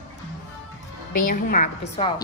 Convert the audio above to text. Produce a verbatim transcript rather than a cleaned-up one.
Bem arrumado, pessoal.